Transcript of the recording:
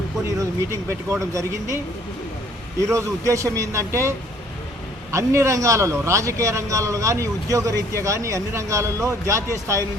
ఈరోజు మీటింగ్ పెట్టుకోవడం జరిగింది. ఈరోజు ఉద్దేశం ఏంటంటే అన్ని రంగాలలో, రాజకీయ రంగాలలో కానీ, ఉద్యోగ రీత్యా కానీ అన్ని రంగాలలో జాతీయ స్థాయి నుంచి.